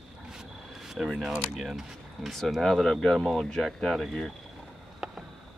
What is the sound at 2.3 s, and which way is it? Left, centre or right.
Speech, centre.